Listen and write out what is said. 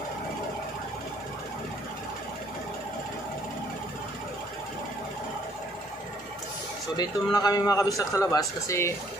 So dito muna kami mga kabisdak sa labas kasi